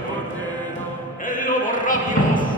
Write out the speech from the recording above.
El lobo rabioso.